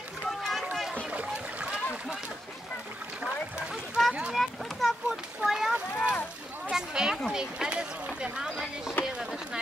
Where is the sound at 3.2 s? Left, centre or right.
Centre.